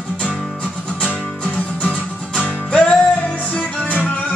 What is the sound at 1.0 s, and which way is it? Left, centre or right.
Music, left.